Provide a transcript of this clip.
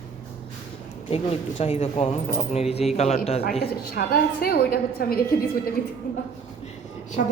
এগুলো একটু চাহিদা কম আপনার, এই যে এই কালারটা। আরেকটা সাদা আছে, ওইটা হচ্ছে আমি রেখে দিয়েছি, ওইটা আমি দিব না। সাদা।